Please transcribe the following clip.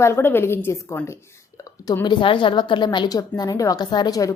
కూడా వెలిగించేసుకోండి. 9 సార్లు చదవక్కర్లేదు, మళ్ళీ చెప్తున్నానండి, ఒకసారి.